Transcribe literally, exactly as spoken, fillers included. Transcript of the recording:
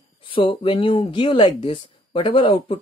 So when you give like this, whatever output